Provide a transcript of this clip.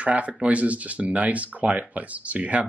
Traffic noises, just a nice quiet place. So you have